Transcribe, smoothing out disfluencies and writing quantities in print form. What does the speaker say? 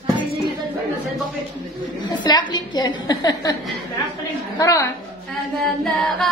S leɛqel-im kan. Ruḥ.